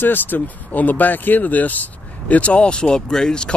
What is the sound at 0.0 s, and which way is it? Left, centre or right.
Speech, left.